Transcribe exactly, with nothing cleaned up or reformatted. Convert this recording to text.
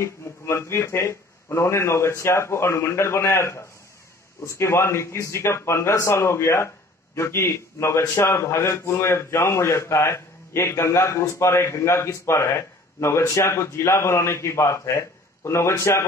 मुख्यमंत्री थे, उन्होंने नवगछिया को अनुमंडल बनाया था। उसके बाद नीतीश जी का पंद्रह साल हो गया, जो कि नवगछिया और भागलपुर में अब जाम हो जाता है। एक गंगा के उस पर है, एक गंगा के इस पर है। नवगछिया को जिला बनाने की बात है तो नवगछिया को।